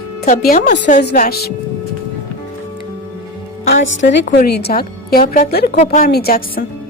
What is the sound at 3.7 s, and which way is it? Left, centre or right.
A woman's voice, left.